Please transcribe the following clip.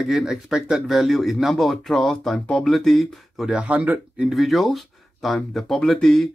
Again, expected value is number of trials times probability. So there are 100 individuals times the probability.